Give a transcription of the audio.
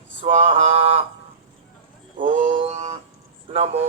स्वाहा। ॐ नमो।